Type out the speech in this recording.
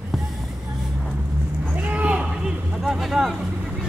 Atrás, atrás.